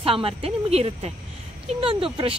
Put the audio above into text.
ಸಾಮರ್ಥ್ಯ ನಿಮಗಿರುತ್ತೆ. ಇನ್ನೊಂದು ಪ್ರಶ್ನೆ.